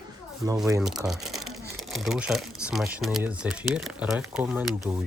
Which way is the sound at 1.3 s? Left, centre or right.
Right.